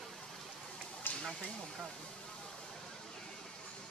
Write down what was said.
Năm tiếng không có.